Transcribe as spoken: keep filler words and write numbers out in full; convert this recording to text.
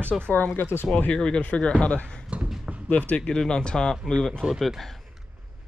So far, and we got this wall here. We gotta figure out how to lift it, get it on top, move it, flip it.